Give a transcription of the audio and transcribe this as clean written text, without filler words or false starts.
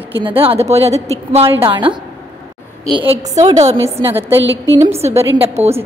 ഇരിക്കുന്നത്. അതുപോലെ അത് തിക്ക് വാൾഡ് ആണ്. ഈ എക്സോഡെർമിസിനകത്ത് ലിഗ്നിനും സുബറിൻ ഡെപ്പോസിറ്റ്.